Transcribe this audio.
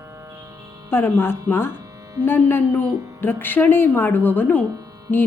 ಪರಮಾತ್ಮ, ನನ್ನನ್ನು ರಕ್ಷಣೆ ಮಾಡುವವನು.